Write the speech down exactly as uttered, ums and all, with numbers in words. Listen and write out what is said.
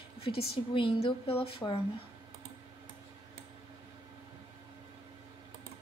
Eu fui distribuindo pela forma.